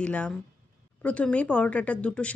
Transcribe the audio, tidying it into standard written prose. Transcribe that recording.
দিলাম। প্রথমে পরোটাটার দুটো।